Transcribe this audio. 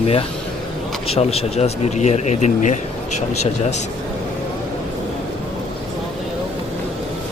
Çalışacağız. Bir yer edinmeye çalışacağız.